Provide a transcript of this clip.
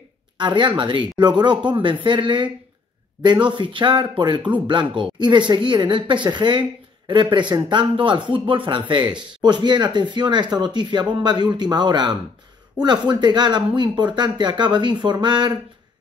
a Real Madrid. Logró convencerle de no fichar por el club blanco y de seguir en el PSG representando al fútbol francés. Pues bien, atención a esta noticia bomba de última hora. Una fuente gala muy importante acaba de informar.